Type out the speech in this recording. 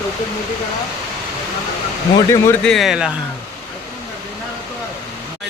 मोठी मूर्ती न्यायला.